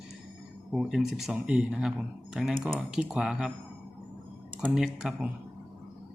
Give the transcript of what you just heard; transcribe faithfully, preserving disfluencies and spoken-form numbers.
โอ เอ็ม สิบสอง เอ นะครับผม จากนั้นก็คลิกขวาครับ Connect ครับผม